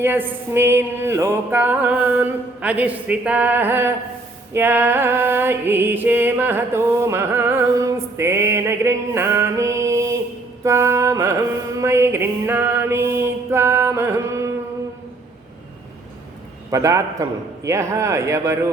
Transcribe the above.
యస్మిన్ లోకాన్ అధిశ్రితాః yeah ఈశే Mahato మహాంస్తేన గృహ్ణామి త్వామహం మయి గృహ్ణామి త్వామహం. పదార్థము యహ ఎవరు.